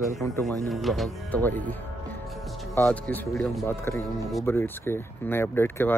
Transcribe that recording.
Welcome to my new vlog. तो भाई आज की इस वीडियो में बात करेंगे हम उबर ईट्स के नए अपडेट के बारे।